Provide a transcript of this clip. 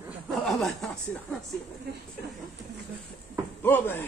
Ah bah non, c'est vrai, c'est vrai. Bon ben.